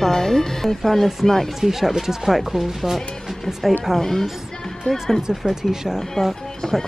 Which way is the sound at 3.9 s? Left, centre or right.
Centre.